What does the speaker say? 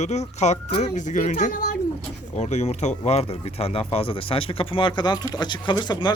Kalktı bizi görünce. Bir tane var yumurta şurada. Orada yumurta vardır. Bir taneden fazladır. Sen şimdi kapımı arkadan tut. Açık kalırsa bunlar.